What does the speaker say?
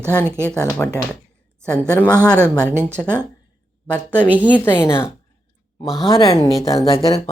యుద్ధానికి తలపడ్డాడు. శంతను మహారాజు మరణించగా భర్త విహీతైన మహారాణిని తన దగ్గరకు